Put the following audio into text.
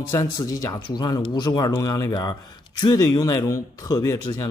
咱自己家祖传的50块龙阳里边，绝对有那种特别值钱。